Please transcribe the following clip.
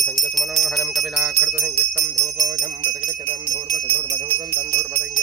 మనోహరం కపిలాకృత సంయుక్తం ధూపోజం ప్రతికృతం ధూర్వసధూర్వధూర్వం తంధూర్వతం.